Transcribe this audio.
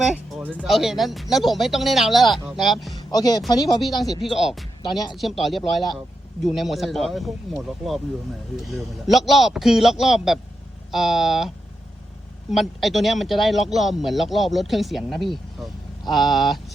ไหม พอเล่นได้ โอเคนั้นผมไม่ต้องแนะนำแล้วล่ะ ครับ นะครับโอเคคราวนี้พอพี่ตั้งเสร็จพี่ก็ออกตอนเนี้ยเชื่อมต่อเรียบร้อยแล้ว ครับ อยู่ในโหมดสปอร์ต เอ้ยแล้วไอ้พวกโหมดล็อกรอบมันอยู่ตรงไหนพี่ลืมไปแล้ว ล็อกรอบคือล็อกรอบแบบมันไอตัวเนี้ยมันจะได้ล็อกรอบเหมือนล็อกรอบรถเครื่องเสียงนะพี่ ครับ